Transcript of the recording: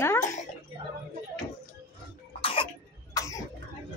ନା।